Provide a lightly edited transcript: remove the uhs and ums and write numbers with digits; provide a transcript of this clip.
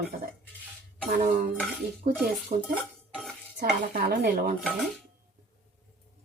ఉంటుంది. మనం ఎక్కువ చేసుకుంటే చాలా కాలం నిల్వ ఉంటుంది.